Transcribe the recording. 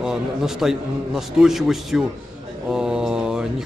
Настойчивостью.